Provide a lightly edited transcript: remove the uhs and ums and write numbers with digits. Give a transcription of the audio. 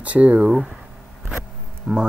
2.